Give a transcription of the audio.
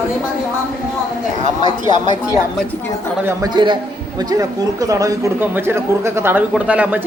അമ്മച്ചി അമ്മച്ചി അമ്മച്ചിക്ക് തടവി, അമ്മച്ചിയുടെ കുറുക്ക് തടവി കൊടുക്കും. അമ്മച്ചിയുടെ കുറുക്കൊക്കെ തടവി കൊടുത്താലേ അമ്മച്ചി.